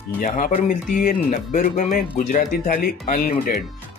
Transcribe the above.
यहाँ पर मिलती है 90 रुपए में गुजराती थाली अनलिमिटेड।